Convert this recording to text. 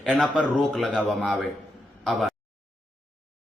એના પર રોક લગાવવામાં આવે. આભાર.